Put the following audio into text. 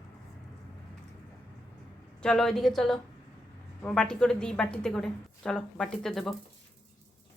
চলো ওইদিকে চলো, বাটি করে দিই, বাটিতে করে চলো, বাটিতে দেবো।